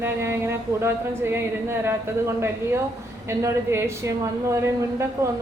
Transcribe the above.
ഞാൻ ഇങ്ങനെ കൂടോത്രം ചെയ്യാൻ ഇരുന്ന് തരാത്തത് കൊണ്ടല്ലയോ എന്നോട് ദേഷ്യം. അന്ന് ഒരു മിണ്ടൊക്കെ.